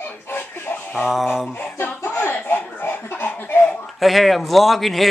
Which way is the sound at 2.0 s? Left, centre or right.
Left.